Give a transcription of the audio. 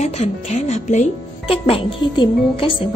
Giá thành khá là hợp lý. Các bạn khi tìm mua các sản phẩm.